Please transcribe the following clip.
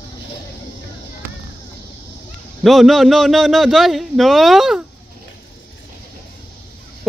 No, no, no, no, no, Joy, no.